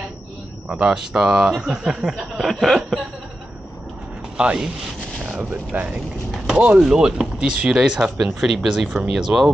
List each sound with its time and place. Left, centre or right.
0.7 s speech: centre
4.4 s speech: right
5.2 s a sound: centre
5.5 s speech: right; by 9.5 s centre